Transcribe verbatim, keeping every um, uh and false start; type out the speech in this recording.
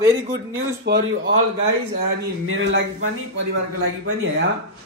Very good news for you all guys, अनि मेरो लागि पनि, परिवारको लागि पनि है।